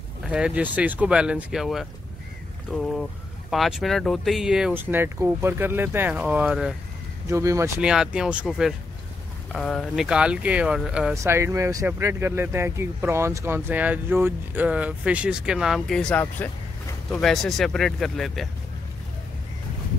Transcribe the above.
है जिससे इसको बैलेंस किया हुआ है। तो 5 मिनट होते ही ये उस नेट को ऊपर कर लेते हैं और जो भी मछलियाँ आती हैं उसको फिर निकाल के और साइड में सेपरेट कर लेते हैं कि प्रॉन्स कौन से हैं, जो फिशेस के नाम के हिसाब से, तो वैसे सेपरेट कर लेते हैं।